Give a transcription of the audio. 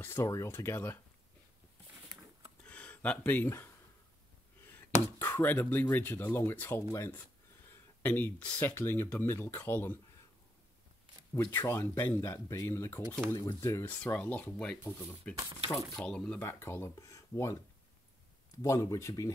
Story altogether. That beam, incredibly rigid along its whole length. Any settling of the middle column would try and bend that beam, and of course all it would do is throw a lot of weight onto the front column and the back column, one of which had been